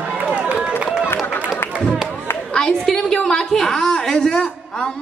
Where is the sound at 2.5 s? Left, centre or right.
Centre.